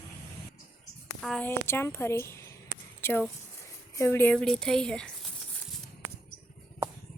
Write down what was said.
આ હે જામફળી, જો એવડી એવડી થઈ છે.